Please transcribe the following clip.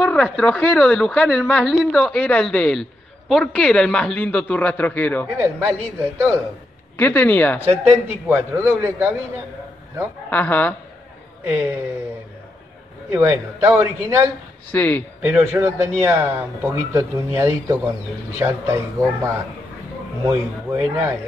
Rastrojero de Luján, el más lindo era el de él. ¿Por qué era el más lindo tu rastrojero? Era el más lindo de todos. ¿Qué tenía? 74, doble cabina, ¿no? Ajá. Y bueno, estaba original. Sí. Pero yo lo tenía un poquito tuneadito con llanta y goma muy buena.